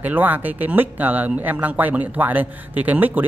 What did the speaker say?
Cái loa, cái mic em đang quay bằng điện thoại đây, thì cái mic của